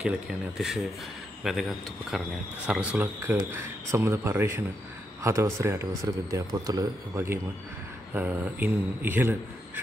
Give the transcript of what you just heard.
කියලා කියන්නේ අතිශය වැදගත් උපකරණයක්. සරසුලක් සම්බන්ධ පර්යේෂණ 7 වසරේ 8 වසරේ විද්‍යා පොත්වල වගේම ඉන් ඉහළ.